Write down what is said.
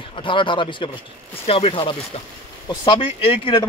18-18 piece के poster, इसका भी 18 पीस का, और सभी एक ही रेट।